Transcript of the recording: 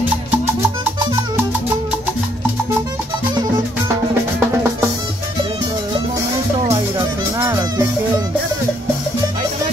Dentro de un momento va a ir a cenar, así que...